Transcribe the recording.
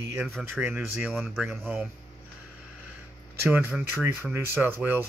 Infantry in New Zealand and bring them home. 2 infantry from New South Wales.